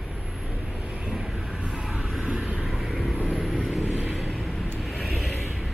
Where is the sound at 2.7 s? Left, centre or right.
Centre.